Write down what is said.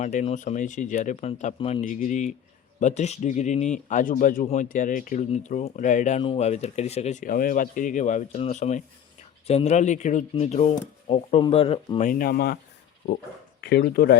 માટેનો સમય છે. જ્યારે પણ તાપમાન ડિગ્રી 32 ડિગ્રીની આજુબાજુ હોય ત્યારે ખેડૂત મિત્રો રાયડાનું વાવેતર કરી શકે છે. હવે વાત કરીએ કે વાવેતરનો સમય. જનરલી ખેડૂત મિત્રો, ઓક્ટોબર મહિનામાં ખેડૂતો.